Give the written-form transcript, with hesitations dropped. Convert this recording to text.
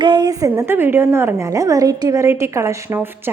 Guys, ഇന്നത്തെ video എന്ന് പറഞ്ഞാൽ variety variety collection of.